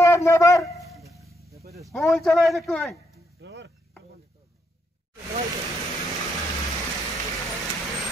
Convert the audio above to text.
نٮ۪بر، گوٗلۍ چلایہِ نہٕ کٕہٕنۍ۔